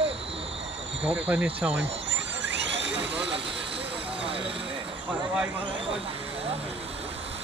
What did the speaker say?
You've got plenty of time.